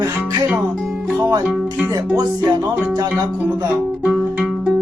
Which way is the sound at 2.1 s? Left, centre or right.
Right.